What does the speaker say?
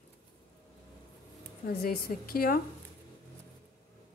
Fazer isso aqui, ó.